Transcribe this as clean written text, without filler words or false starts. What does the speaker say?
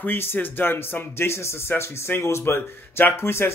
Jacquees has done some decent successful singles, but Jacquees has